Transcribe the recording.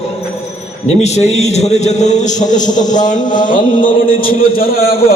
নিমিষেই ঝরে যেত শত শত প্রাণ। আন্দোলনে ছিল যারা।